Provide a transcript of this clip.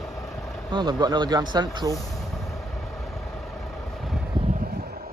Oh, they've got another Grand Central.